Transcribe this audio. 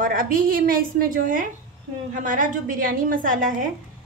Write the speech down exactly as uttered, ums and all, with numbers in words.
और अभी ही मैं इसमें जो है हमारा जो बिरयानी मसाला है।